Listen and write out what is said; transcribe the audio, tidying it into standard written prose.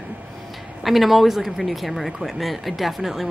I mean, I'm always looking for new camera equipment. I definitely